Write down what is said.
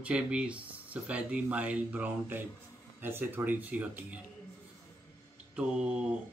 भी सफ़ेदी mile brown type ऐसे थोड़ी सी होती हैं। तो।